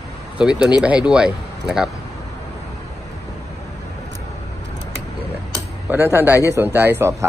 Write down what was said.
สวิตช์ตัวนี้ไปให้ด้วยนะครับ เพราะฉะนั้นท่านใดที่สนใจสอบถาม